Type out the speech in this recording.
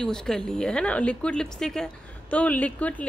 Use कर ली है, है ना। लिक्विड लिपस्टिक है तो लिक्विड।